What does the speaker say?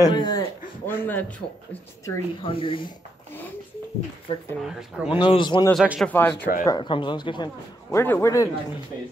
When the 300 freaking When those extra 5 chromosomes kick in. Where did?